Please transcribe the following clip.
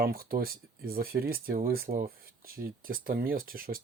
Там хтось із аферістів вислав чи тестомес, чи щось.